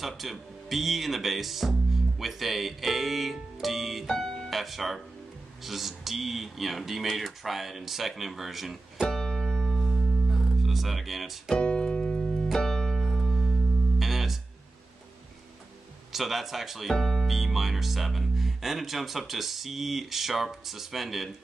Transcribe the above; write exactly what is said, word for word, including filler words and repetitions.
Up to B in the bass with a A, D, F sharp. So this is D, you know, D major triad in second inversion. So it's that again, it's, and then it's, so that's actually B minor seven. And then it jumps up to C sharp suspended.